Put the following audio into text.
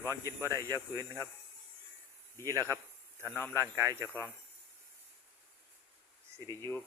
ของกินบ่ได้อย่าฝืนครับ ดีแล้วครับ ถนอมร่างกายเจ้าของ สิได้อยู่